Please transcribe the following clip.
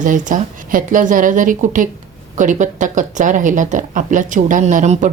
भाजायचा. ह्यातला जरा जरी कुठे कढीपत्ता कच्चा राहिला तर आपला चिवडा नरम पडतो.